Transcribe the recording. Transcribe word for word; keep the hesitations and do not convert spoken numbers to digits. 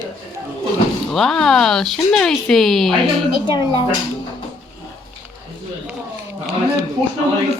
Wow, সুন্দর হয়েছে। এটা আমি লাগাবো। প্রশ্ন।